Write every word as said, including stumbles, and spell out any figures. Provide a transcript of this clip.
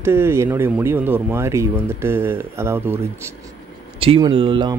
என்னுடைய முடி வந்து ஒரு மாதிரி வந்துட்டு, அதாவது ஒரு ஜீவன் இல்லாமல்.